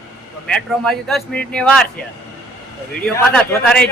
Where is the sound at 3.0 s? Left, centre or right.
Centre.